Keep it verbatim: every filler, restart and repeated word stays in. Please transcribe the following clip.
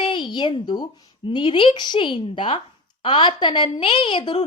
ಎಂದು ನಿರೀಕ್ಷೆಯಿಂದ ಆತನನ್ನೇ ಎದುರು.